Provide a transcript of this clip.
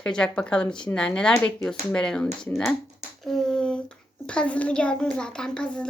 Çıkacak bakalım içinden. Neler bekliyorsun Beren onun içinden? Puzzle'ı gördüm zaten. Puzzle'ı.